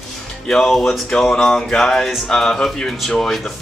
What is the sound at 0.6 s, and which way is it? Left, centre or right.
Music, centre.